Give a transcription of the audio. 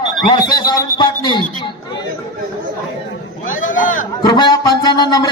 Versus Arun Patni. कृपया पंचांना नम्र.